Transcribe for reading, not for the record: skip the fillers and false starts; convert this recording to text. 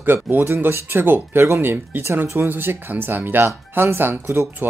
급 모든 것이 최고. 별곰님 2,000원 좋은 소식 감사합니다. 항상 구독, 좋아요.